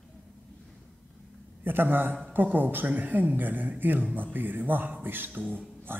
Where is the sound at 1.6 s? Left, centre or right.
Right.